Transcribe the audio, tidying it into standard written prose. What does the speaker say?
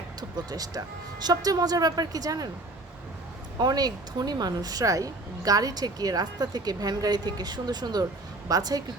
ব্যর্থ প্রচেষ্টা। সবচেয়ে মজার ব্যাপার কি জানেন? অনেক ধনী মানুষরাই গাড়ি ঠেকিয়ে রাস্তা থেকে, ভ্যান গাড়ি থেকে সুন্দর সুন্দর বাছাইকৃত।